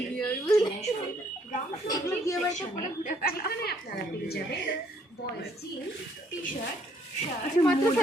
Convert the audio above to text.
এগুলো বিয়ে বাড়িতে পরে ঘুরে যেখানে আপনারা পেয়ে যাবেন boys jeans, T shirt, shirt.